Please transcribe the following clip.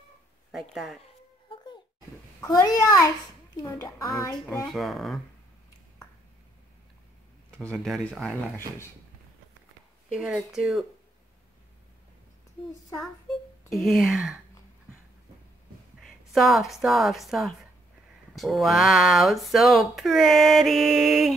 Like that. Okay. Close your eyes. No, the eye. I'm sorry. Those are Daddy's eyelashes. You gotta do. Soft. Yeah. Soft, soft, soft. Wow, so pretty.